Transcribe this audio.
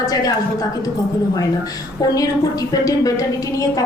জায়গায় আসবো, তা কিন্তু কখনো হয় না। অন্যের উপর ডিপেন্ডেন্ট মেন্টালিটি নিয়ে।